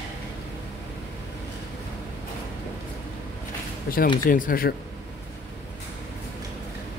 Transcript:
现在我们进行测试。